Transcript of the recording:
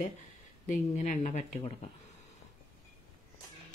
ഇതിങ്ങനെ എണ്ണ പറ്റി കൊടുക്കാം.